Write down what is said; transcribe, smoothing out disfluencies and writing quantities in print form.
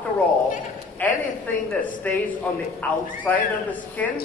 After all, anything that stays on the outside of the skin.